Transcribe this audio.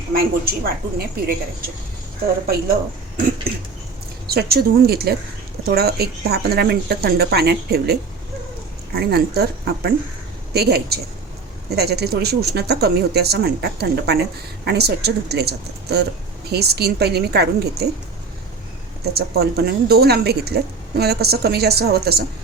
मँगोची वाटून प्युरे करायचे. तर पहिलं स्वच्छ धुवून घेतलेत, थोडं एक 10-15 मिनटं थंड पाण्यात ठेवले आणि नंतर आपण ते घ्यायचे. त्याच्यातली थोडीशी उष्णता कमी होते असं म्हणतात थंड पाण्यात, आणि स्वच्छ धुतले जातात. तर हे स्किन पहिले मी काढून घेते, त्याचा पल्प बनवून. 2 आंबे घेतलेत, तुम्हाला कसं कमी जास्त हवं तसं.